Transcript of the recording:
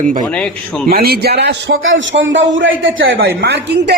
ভাই। অনেক সুন্দর। মানে যারা সকাল সন্ধ্যা উড়াইতে চায় ভাই, মার্কিংটা।